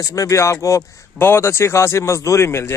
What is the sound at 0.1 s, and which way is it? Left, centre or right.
Speech, left.